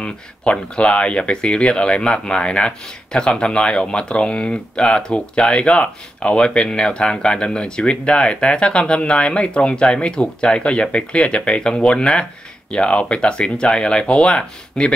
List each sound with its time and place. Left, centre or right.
0.0 s speech: left